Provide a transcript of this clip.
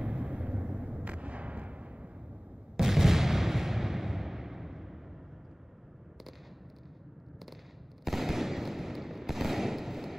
(no speech)